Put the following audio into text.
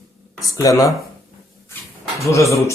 Скляна. Дуже зручно.